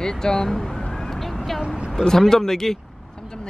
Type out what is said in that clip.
1점. 1점. 3점 내기? 3점.